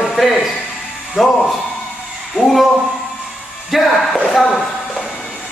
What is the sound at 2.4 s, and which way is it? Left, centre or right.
Speech, centre.